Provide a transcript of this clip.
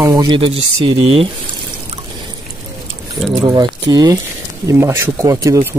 Uma mordida de siri. Furou aqui e machucou aqui do outro.